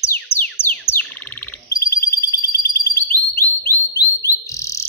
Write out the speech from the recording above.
(no speech)